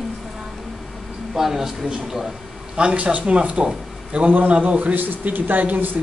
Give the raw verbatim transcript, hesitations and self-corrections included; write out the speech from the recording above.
Πάρε ένα screenshot τώρα. Άνοιξε, ας πούμε, αυτό. Εγώ μπορώ να δω ο χρήστης τι κοιτάει εκείνη τη στιγμή.